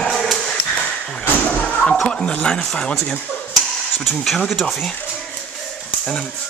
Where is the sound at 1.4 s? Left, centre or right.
Left.